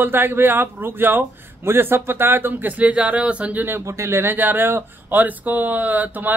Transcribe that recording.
बोलता है कि भाई आप रुक जाओ, मुझे सब पता है तुम किस लिए जा रहे हो, संजीवनी बूटी लेने जा रहे हो और इसको तुम्हारे।